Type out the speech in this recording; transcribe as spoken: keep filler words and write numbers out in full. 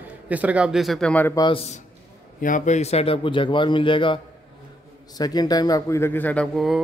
इस तरह का आप देख सकते हैं हमारे पास यहाँ पे इस साइड आपको जगवार मिल जाएगा। सेकंड टाइम आपको इधर की साइड आपको।